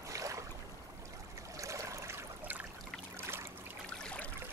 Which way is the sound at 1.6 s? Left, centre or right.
Right.